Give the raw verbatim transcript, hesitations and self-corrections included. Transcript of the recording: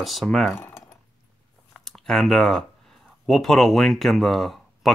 Cement. And uh, we'll put a link in the